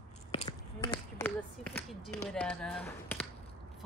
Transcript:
Hey, Mr. B, let's see if we can do it at a